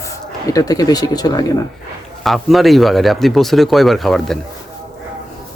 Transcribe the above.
এটা থেকে বেশি কিছু লাগে না। আপনার এই বাগানে আপনি বছরে কয়বার খাবার দেন?